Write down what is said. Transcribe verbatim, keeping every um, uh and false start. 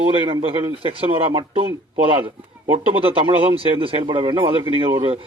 உலக நண்பர்கள் செக்ஷனோரா மட்டும் போதாது, ஒட்டுமொத்த தமிழகம் சேர்ந்து செயல்பட வேண்டும். அதற்கு நீங்கள் ஒரு.